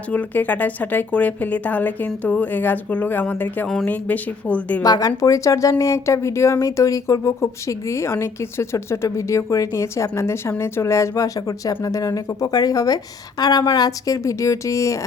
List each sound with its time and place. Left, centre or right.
0.1 s a woman's voice: left
4.8 s speech: left